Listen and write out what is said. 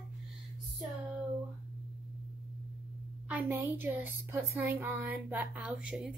So I may just put something on, but I'll show you